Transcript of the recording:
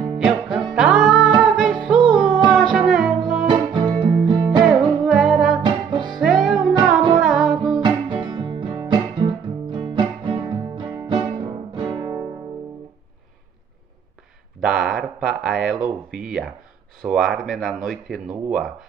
Eu cantava em sua janela, eu era o seu namorado. Da harpa a ela ouvia soar-me na noite nua.